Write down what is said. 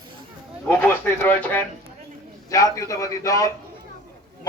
উপস্থিত রয়েছেন জাতীয়তাবাদী দল।